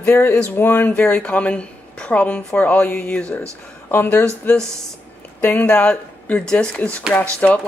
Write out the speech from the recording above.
There is one very common problem for all you users. There's this thing that your disc is scratched up.